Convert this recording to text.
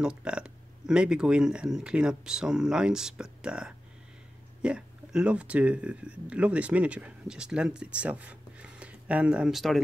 Not bad. Maybe go in and clean up some lines, but yeah, love this miniature. Just lent itself. And I'm starting.